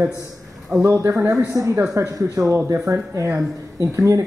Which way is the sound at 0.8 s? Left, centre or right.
Right.